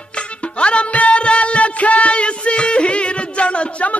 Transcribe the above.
अरे मेरे लेखे इसी हीर जण चमक।